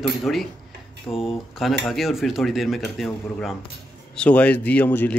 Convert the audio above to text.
थोड़ी थोड़ी, तो खाना खा के और फिर थोड़ी देर में करते हैं वो programme. So guys दिया मुझे।